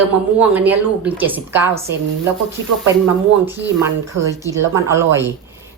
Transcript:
มะม่วงอันเนี้ยลูกหนึ่ง79 เซนต์แล้วก็คิดว่าเป็นมะม่วงที่มันเคยกินแล้วมันอร่อย